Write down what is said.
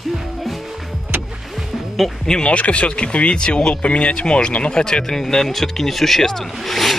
Ну, немножко все-таки, как вы видите, угол поменять можно. Но хотя это, наверное, все-таки несущественно.